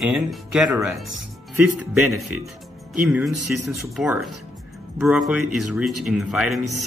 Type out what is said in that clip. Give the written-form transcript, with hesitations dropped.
And cataracts. Fifth benefit, immune system support. Broccoli is rich in vitamin C.